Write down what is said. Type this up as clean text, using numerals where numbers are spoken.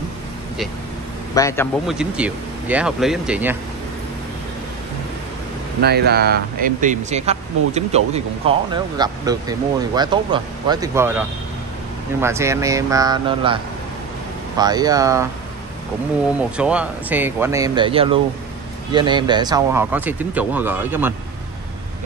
Anh chị, 349 triệu, giá hợp lý anh chị nha. Nay là em tìm xe khách mua chính chủ thì cũng khó, nếu gặp được thì mua thì quá tốt rồi, quá tuyệt vời rồi. Nhưng mà xe anh em nên là phải cũng mua một số xe của anh em để giao lưu với anh em, để sau họ có xe chính chủ họ gửi cho mình.